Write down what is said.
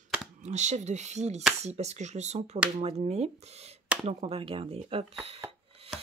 Un chef de file ici, parce que je le sens pour le mois de mai. Donc, on va regarder. Hop.